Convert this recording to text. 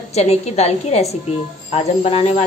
चने की दाल की रेसिपी। आज हम बनाने वाले।